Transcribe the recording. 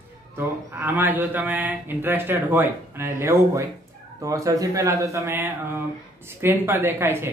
તો આમાં જો તમે ઇન્ટરેસ્ટેડ હોય અને લેવું હોય તો સૌથી પહેલાં તો તમે સ્ક્રીન પર દેખાય છે.